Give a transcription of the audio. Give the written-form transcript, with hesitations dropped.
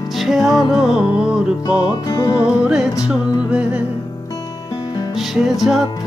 সে আলোর পথ ধরে চলবে, সে যাত্রী।